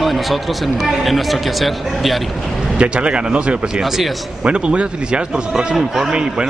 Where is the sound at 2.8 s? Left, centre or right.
Right.